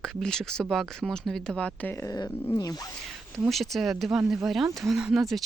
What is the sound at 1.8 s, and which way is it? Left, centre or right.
Speech, left.